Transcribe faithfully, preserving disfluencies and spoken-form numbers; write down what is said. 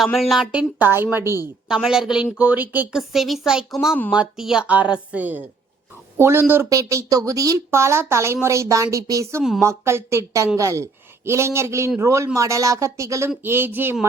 தமிழ்நாட்டின் தாய்மடி தமிழர்களின் கோரிக்கைக்கு செவி சாய்க்குமா மத்திய அரசு? உளுந்தூர்பேட்டை தொகுதியில் பல தலைமுறை தாண்டி பேசும் மக்கள் திட்டங்கள். இளைஞர்களின் ரோல் மாடலாக திகழும் ஏஜே.